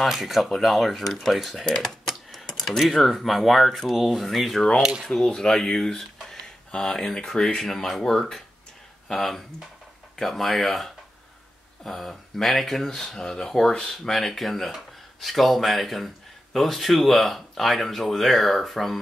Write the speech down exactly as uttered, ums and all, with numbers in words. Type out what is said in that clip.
Cost you a couple of dollars to replace the head. So these are my wire tools, and these are all the tools that I use uh, in the creation of my work. Um, got my uh, uh, mannequins, uh, the horse mannequin, the skull mannequin. Those two uh, items over there are from